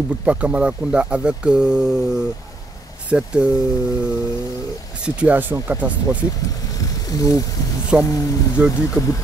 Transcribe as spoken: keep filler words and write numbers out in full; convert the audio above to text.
Boutpa Camaracounda avec euh, cette euh, situation catastrophique. Nous sommes, je dis que.